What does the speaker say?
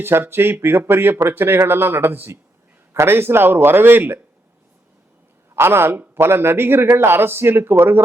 சர்ச்சை, மிகப்பெரிய பிரச்சனைகள் எல்லாம் நடந்துச்சு. கடைசியில் அவர் வரவே இல்லை. ஆனால் பல நடிகர்கள் அரசியலுக்கு வருகிற.